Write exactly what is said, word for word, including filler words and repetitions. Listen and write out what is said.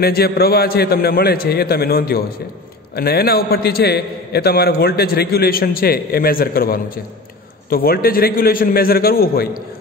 અને જે પ્રવાહ છે એ તમને મળે છે એ તમે નોંધ્યો હશે અને એના ઉપરથી છે એ તમારે વોલ્ટેજ રેગ્યુલેશન છે એ મેઝર કરવાનું છે. તો voltage regulation measure કરવું હોય.